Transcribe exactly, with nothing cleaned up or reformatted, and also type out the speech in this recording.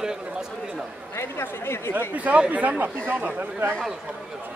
পিছাও, পিছান না, পিছাও না।